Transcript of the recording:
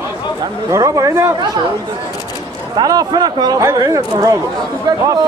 كهربا هنا. تعالى اقف هنا كهربا. أيوه هنا كهربا. اقف.